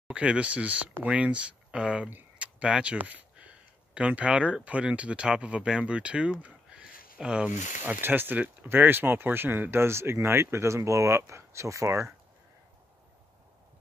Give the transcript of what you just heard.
Okay, this is Wayne's batch of gunpowder put into the top of a bamboo tube. I've tested it a very small portion and it does ignite, but it doesn't blow up so far.